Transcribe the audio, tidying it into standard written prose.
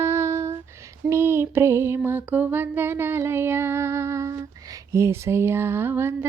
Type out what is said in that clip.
నీ ప్రేమకు వందనాలయ్యా యేసయ్యా.